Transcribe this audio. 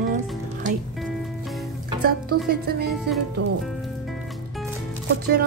す。はい、ざっと説明すると、こちら。